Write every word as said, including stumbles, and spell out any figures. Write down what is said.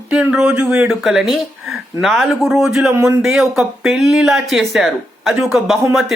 పుట్టినరోజు వేడుకలని నాలుగు రోజుల ముందే ఒక పెళ్లిలా చేశారు. అది ఒక బహుమతి.